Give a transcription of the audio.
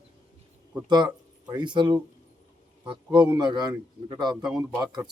కొత్త పైసలు తక్కువ ఉన్నా కానీ, ఎందుకంటే అంతకుముందు బాగా ఖర్చు.